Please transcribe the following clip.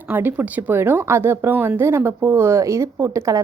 அடி பிடிச்சி போயிடும். அது அப்புறம் வந்து நம்ம இது போட்டு கலர்.